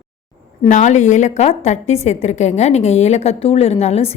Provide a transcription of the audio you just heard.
4 ஏலக்காய் தட்டி சேர்த்துருக்கேங்க. நீங்கள் ஏலக்காய் தூள் இருந்தாலும்